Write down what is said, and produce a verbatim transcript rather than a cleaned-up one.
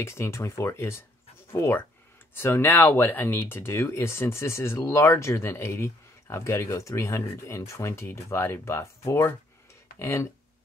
sixteen, twenty-four is four. So now what I need to do is, since this is larger than eighty, I've got to go three hundred twenty divided by four, and